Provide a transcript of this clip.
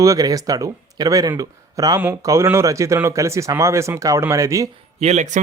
గ్రహిస్తాడు. 22. రాము కవులను రచయితలను కలిసి సమావేశం కావడం అనేది ఏ లక్ష్యం?